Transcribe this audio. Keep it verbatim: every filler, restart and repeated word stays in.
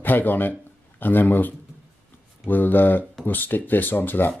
Peg on it, and then we'll we'll uh, we'll stick this onto that.